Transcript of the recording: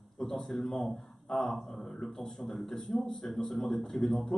Potentiellement à l'obtention d'allocations, c'est non seulement d'être privé d'emploi,